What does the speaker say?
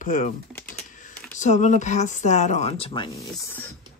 Poom. So I'm going to pass that on to my niece.